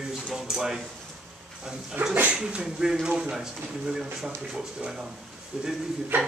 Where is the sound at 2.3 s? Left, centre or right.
Right.